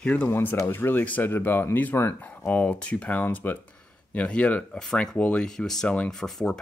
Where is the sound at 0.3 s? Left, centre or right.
Left.